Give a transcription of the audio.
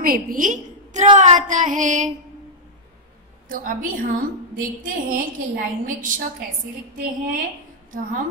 में भी त्र आता है। तो अभी हम देखते हैं कि लाइन में क्ष कैसे लिखते हैं। तो हम